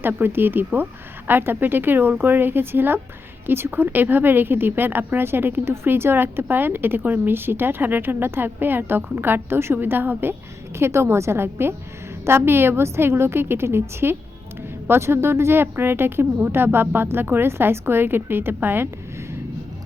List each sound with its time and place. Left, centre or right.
0.2 s speech: right